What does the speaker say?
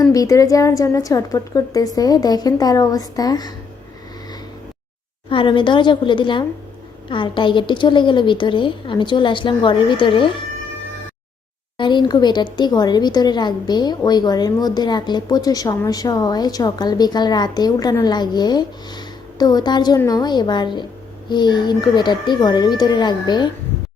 ভিতরে যাওয়ার জন্য ছটফট করতেছে, দেখেন তার অবস্থা। ফার্মে দরজা খুলে দিলাম আর টাইগারটি চলে গেল ভিতরে। আমি চলে আসলাম ঘরের ভিতরে। আর ইনকিউবেটরটি ঘরের ভিতরে রাখবে, ওই ঘরের মধ্যে রাখলে প্রচুর সমস্যা হয়, সকাল বিকাল রাতে উল্টানো লাগে। তো তার জন্য এবার এই ইনকিউবেটরটি ঘরের ভিতরে রাখবে।